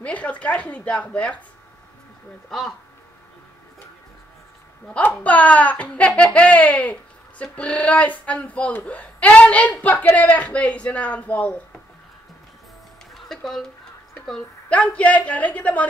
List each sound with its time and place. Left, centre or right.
0.0 s speech: centre
5.1 s speech: left
13.1 s music: centre
14.7 s speech: centre